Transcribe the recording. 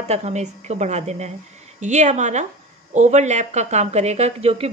तक हमें इसको बढ़ा देना है। ये हमारा ओवरलैप का काम करेगा जो कि।